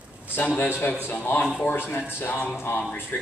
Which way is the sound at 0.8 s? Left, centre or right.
Left.